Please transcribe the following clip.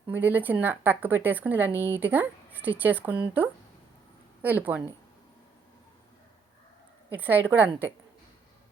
మిడిల్లో చిన్న టక్ పెట్టేసుకుని ఇలా నీట్గా స్టిచ్ చేసుకుంటూ వెళ్ళిపోండి. ఇటు సైడ్ కూడా అంతే.